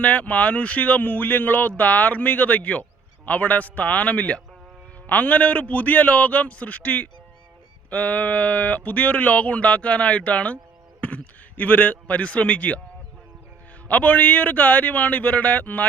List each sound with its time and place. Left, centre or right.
0.0 s a man's voice: centre
13.8 s speech: centre